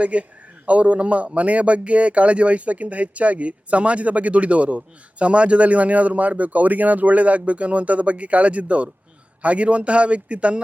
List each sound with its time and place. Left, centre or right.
0.0 s a man's voice: right